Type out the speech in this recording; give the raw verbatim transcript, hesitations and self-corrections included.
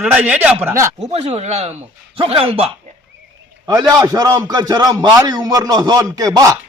રડાઈ હેડ્યા પરા. ના, હું પણ શું રડાવે એમાં? શું કેવું બા? અલ્યા, શરમ કર શરમ, મારી ઉંમરનો છો ને કે બા.